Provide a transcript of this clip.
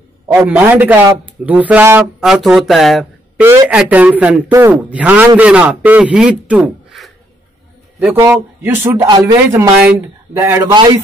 और माइंड का दूसरा अर्थ होता है pay attention to, ध्यान देना, पे हीड टू। देखो, you should always mind the advice।